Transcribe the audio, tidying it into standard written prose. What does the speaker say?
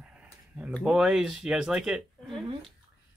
And the boys, you guys like it? Mm-hmm.